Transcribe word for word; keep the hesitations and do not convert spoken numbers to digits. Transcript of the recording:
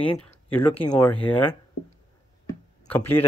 You're looking over here, complete.